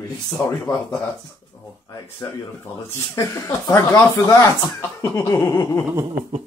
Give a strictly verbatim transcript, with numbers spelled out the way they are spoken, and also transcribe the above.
Really sorry about that. Oh, I accept your apology. Thank God for that.